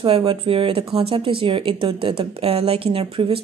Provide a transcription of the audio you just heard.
Why the concept is here, like in our previous